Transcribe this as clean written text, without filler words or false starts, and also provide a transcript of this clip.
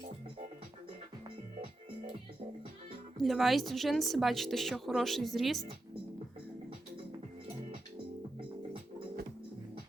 Levi's джинси, бачите, що хороший зріст.